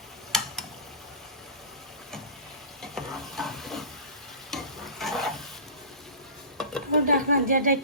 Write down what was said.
ঢাকনা দিয়া।